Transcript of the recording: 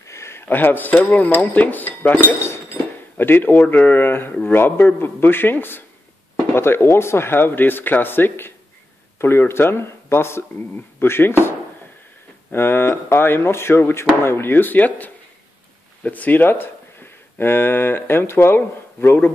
I have several mountings, brackets. I did order rubber bushings, but I also have this classic polyurethane bushings. I am not sure which one I will use yet. Let's see that. M12 Roto.